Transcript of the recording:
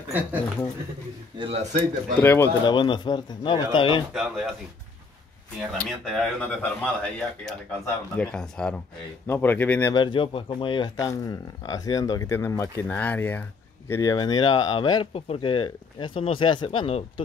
El aceite para Trébol de la buena suerte. No, pues está bien. Estamos quedando ya sin herramientas, ya hay unas desarmadas ahí ya que ya se cansaron también. Ya cansaron. Sí. No, por aquí vine a ver yo, pues cómo ellos están haciendo. Aquí tienen maquinaria. Quería venir a ver, pues porque esto no se hace. Bueno,